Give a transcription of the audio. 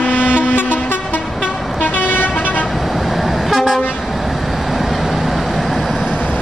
(no speech)